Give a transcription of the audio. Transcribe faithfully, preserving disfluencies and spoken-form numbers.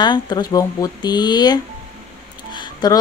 Terus bawang putih. Terus